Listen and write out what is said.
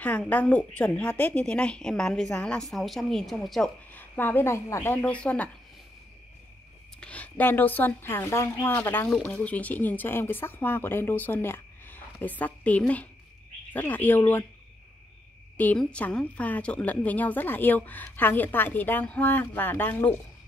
Hàng đang nụ chuẩn hoa Tết như thế này, em bán với giá là 600.000 cho một chậu. Và bên này là đen đô xuân ạ. Đen đô xuân, hàng đang hoa và đang nụ này, cô chú anh chị nhìn cho em cái sắc hoa của đen đô xuân này ạ. Cái sắc tím này rất là yêu luôn. Tím trắng pha trộn lẫn với nhau rất là yêu. Hàng hiện tại thì đang hoa và đang nụ.